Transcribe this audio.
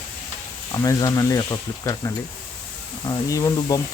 ಅಮೆಜಾನ್ನಲ್ಲಿ ಅಥವಾ ಫ್ಲಿಪ್ಕಾರ್ಟ್ನಲ್ಲಿ. ಈ ಒಂದು.